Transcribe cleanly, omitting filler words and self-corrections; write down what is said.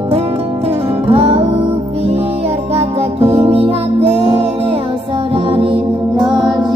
Ha'u fiar katak imi hatene ha'u saudade loos.